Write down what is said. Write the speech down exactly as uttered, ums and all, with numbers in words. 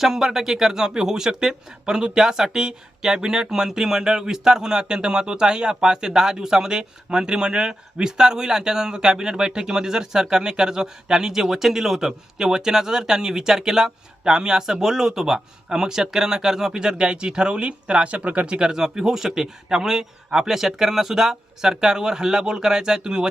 शंभर टक्के कर्जमाफी होऊ शकते, परंतु त्यासाठी कॅबिनेट मंत्रिमंडळ विस्तार होणं अत्यंत महत्त्वाचं आहे. या पाच ते दहा दिवसामध्ये मंत्रिमंडळ विस्तार होईल आणि त्यानंतर कॅबिनेट बैठकीमध्ये जर सरकारने कर्ज त्यांनी जे वचन दिलं होतं ते वचनाचा जर त्यांनी विचार केला तर आम्ही असं बोललो होतो बा, मग शेतकऱ्यांना कर्जमाफी जर द्यायची ठरवली तर अशा प्रकारची कर्जमाफी होऊ शकते. त्यामुळे आपल्या शेतकऱ्यांना सुद्धा सरकारवर हल्लाबोल करायचा आहे. तुम्ही.